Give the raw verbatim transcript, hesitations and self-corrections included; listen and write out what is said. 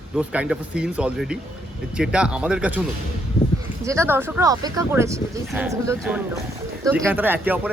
Those kind of scenes already, যেটা আমাদের কাছেও নতুন। যেটা দর্শকরা অপেক্ষা করেছিল যে সিনসগুলোর জন্য। তো কি যেখানে তারা একে অপরের।